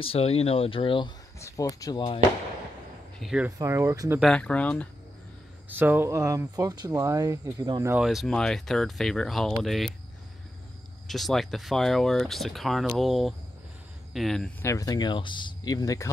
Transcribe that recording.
So you know the drill. It's 4th of July. You hear the fireworks in the background. So 4th of July, if you don't know, is my third favorite holiday. Just like the fireworks, the carnival, and everything else. Even the